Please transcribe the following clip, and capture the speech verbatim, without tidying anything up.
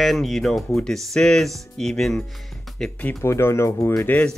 You know who this is, even if people don't know who it is.